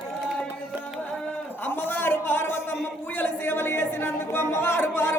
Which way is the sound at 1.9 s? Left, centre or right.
Left.